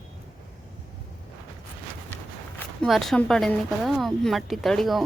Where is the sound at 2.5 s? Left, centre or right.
Centre.